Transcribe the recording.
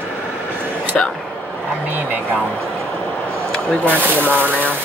So. I mean they gone. We're going to the mall now.